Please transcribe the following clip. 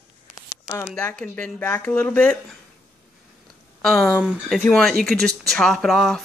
That can bend back a little bit. If you want, you could just chop it off.